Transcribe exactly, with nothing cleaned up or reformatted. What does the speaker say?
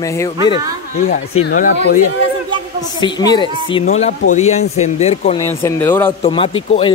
Mire, hija, si no la podía, si, mire, si no la podía encender con el encendedor automático, el